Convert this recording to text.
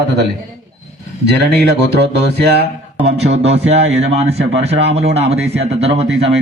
తల్లి జలనీల గోత్రోద్భవస్య వంశోద్భవస్య యజమానస్య పరశురాములు నామధేయస్య తద్ధర్మపత్ని సమేత.